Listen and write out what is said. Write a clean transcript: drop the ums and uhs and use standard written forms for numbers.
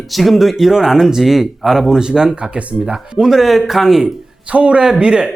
지금도 일어나는지 알아보는 시간 갖겠습니다. 오늘의 강의, 서울의 미래.